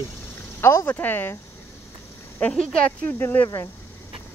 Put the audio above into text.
Overtime. And he got you delivering.